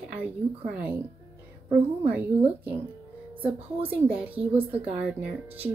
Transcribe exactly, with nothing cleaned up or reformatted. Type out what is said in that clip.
Are you crying? For whom are you looking?" Supposing that he was the gardener, she